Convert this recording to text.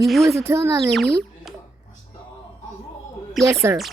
미국에서 태어난 애니? Yes, sir.